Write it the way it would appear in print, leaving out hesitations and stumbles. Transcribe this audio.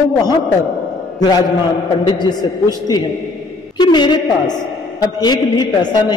वहां पर विराजमान पंडित जी से पूछती है कि मेरे पास अब एक भी पैसा।